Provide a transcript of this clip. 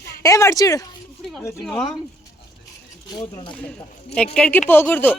ఏ వాడు చూడు, ఎక్కడికి పోకూడదు.